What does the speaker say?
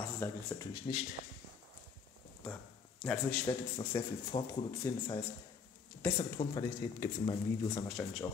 Sage ich jetzt natürlich nicht. Also ich werde jetzt noch sehr viel vorproduzieren, das heißt, bessere Tonqualität gibt es in meinen Videos dann wahrscheinlich auch.